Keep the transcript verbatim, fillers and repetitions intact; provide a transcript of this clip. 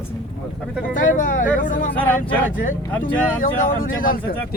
आम्ही तक्रार साहेब, एवढं सर, आमच्या आमच्या आमच्या आमच्या माणसाचा.